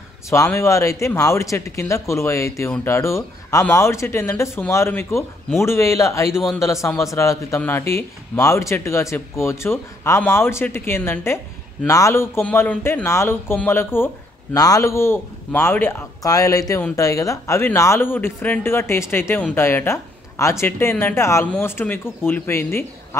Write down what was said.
స్వామివారు అయితే మామిడి చెట్టు కింద కొలువై అయితే ఉంటాడు. ఆ మామిడి చెట్టు ఏంటంటే సుమారు మీకు 3500 సంవత్సరాల క్రితం నాటి మామిడి చెట్టుగా చెప్పుకోవచ్చు. ఆ మామిడి చెట్టుకి ఏంటంటే 4 కొమ్మలు ఉంటే 4 కొమ్మలకు 4 మామిడి కాయలు అయితే ఉంటాయి కదా, అవి 4 డిఫరెంట్గా టేస్ట్ అయితే ఉంటాయట. ఆ చెట్టు ఏంటంటే ఆల్మోస్ట్ మీకు కూలిపోయింది.